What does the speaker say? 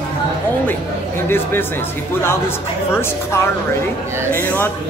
Only in this business. He put out his first car already. Yes. And you know what?